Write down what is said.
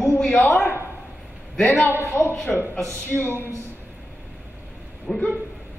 Who we are, then our culture assumes we're good.